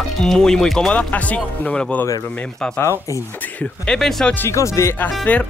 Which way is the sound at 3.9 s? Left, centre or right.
Centre.